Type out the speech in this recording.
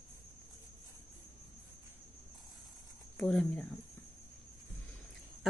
पूर्ण विराम।